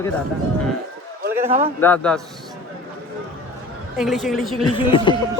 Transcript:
کے دسدا۔ بول کے دکھاواں؟ دس دس۔ English، English, English, English.